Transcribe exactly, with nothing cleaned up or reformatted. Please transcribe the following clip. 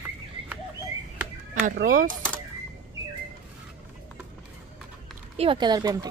Arroz. Y va a quedar bien rico.